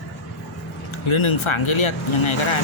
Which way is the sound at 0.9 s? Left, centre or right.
Left.